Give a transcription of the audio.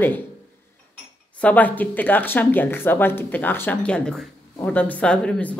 Sabah gittik, akşam geldik. Sabah gittik, akşam geldik. Orada misafirimiz